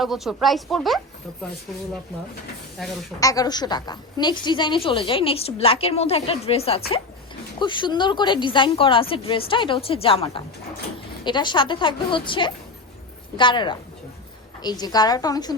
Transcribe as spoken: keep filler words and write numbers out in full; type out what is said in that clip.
বছর। প্রাইস পড়বে? এটা প্রাইস পড়বে হলো আপনার এগারোশো। এগারোশো টাকা। নেক্সট ডিজাইনে চলে যাই। নেক্সট ব্ল্যাকের মধ্যে একটা ড্রেস আছে, খুব সুন্দর করে ডিজাইন করা আছে ড্রেসটা। এটা হচ্ছে জামাটা, এটার সাথে থাকবে হচ্ছে গারারা। এই যে গারারাটা অনেক সুন্দর।